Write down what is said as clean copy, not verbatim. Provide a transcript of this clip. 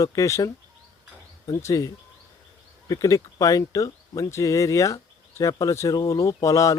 Location, మంచి picnic point, మంచి area, చేపల చెరువులు, పొలాలు.